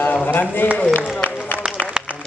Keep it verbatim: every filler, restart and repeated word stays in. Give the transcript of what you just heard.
Grande.